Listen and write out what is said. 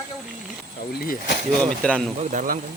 ही बघा मित्रांनो.